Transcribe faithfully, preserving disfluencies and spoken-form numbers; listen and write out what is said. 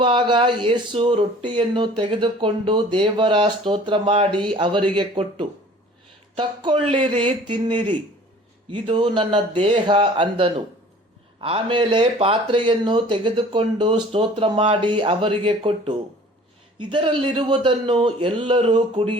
ಯೇಸು ರೊಟ್ಟಿಯನ್ನು ತೆಗೆದುಕೊಂಡು ದೇವರ ಸ್ತೋತ್ರ ಮಾಡಿ ಅವರಿಗೆ ಕೊಟ್ಟು, "ತಕ್ಕೊಳ್ಳಿರಿ, ತಿನ್ನಿರಿ, ಇದು ನನ್ನ ದೇಹ" ಅಂದನು. ಆಮೇಲೆ ಪಾತ್ರೆಯನ್ನು ತೆಗೆದುಕೊಂಡು ಸ್ತೋತ್ರ ಮಾಡಿ ಅವರಿಗೆ ಕೊಟ್ಟು, "ಇದರಲ್ಲಿರುವುದನ್ನು ಎಲ್ಲರೂ ಕುಡಿ.